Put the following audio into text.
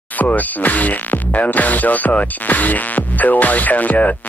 Push me, and then just touch me, till I can get.